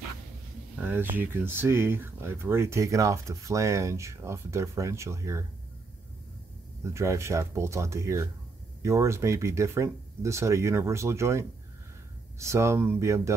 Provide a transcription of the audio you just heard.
As you can see, I've already taken off the flange off the differential here. The drive shaft bolts onto here. Yours may be different. This had a universal joint. Some BMW